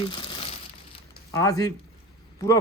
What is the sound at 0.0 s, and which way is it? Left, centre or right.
Crumpling, centre.